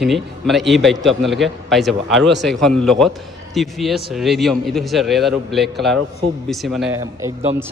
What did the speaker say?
মানে এই বাইকটো আপোনালোকে পাই যাব। আৰু আছে এখন লগত TVS ৰেডিয়ম। এইটো হৈছে ৰেড আৰু ব্লেক কালাৰৰ, খুব বেছি মানে একদম।